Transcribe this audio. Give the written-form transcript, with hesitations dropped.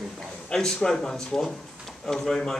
A squared minus 1 over a minus.